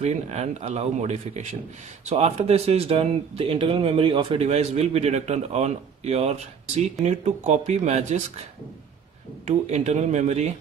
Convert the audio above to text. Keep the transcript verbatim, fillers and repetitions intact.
And allow modification. So after this is done, the internal memory of your device will be deducted on your C. You need to copy Magisk to internal memory.